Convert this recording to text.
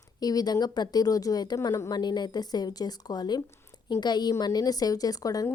ఈ విధంగా ప్రతిరోజు అయితే మనం మనీని అయితే సేవ్ చేసుకోవాలి. ఇంకా ఈ మనీని సేవ్ చేసుకోవడానికి.